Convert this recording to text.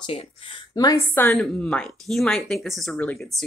Chance. My son might. He might think this is a really good soup.